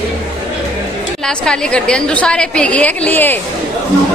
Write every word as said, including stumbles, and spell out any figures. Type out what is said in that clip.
गिलास खाली कर दिया अंजू, सारे पी गई एक लिए।